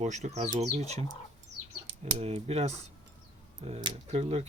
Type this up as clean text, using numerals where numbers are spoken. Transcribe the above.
Boşluk az olduğu için biraz kırılırken.